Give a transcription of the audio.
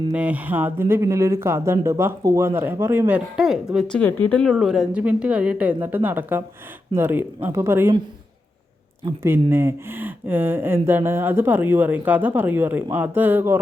അതിന്റെ പിന്നിലൊരു കഥ ഉണ്ട്, വാ പോവാന്ന് പറയും. അപ്പോൾ പറയും വരട്ടെ, ഇത് വെച്ച് കെട്ടിയിട്ടല്ലേ ഉള്ളൂ, ഒരു 5 മിനിറ്റ് കഴിയട്ടെ, എന്നിട്ട് നടക്കാം എന്ന് പറയും. അപ്പോൾ പറയും പിന്നെ എന്താണ് അത് പറയൂ പറയും, കഥ പറയൂ പറയും. അത്.